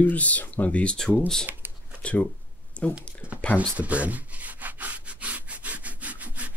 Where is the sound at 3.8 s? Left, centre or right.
Centre.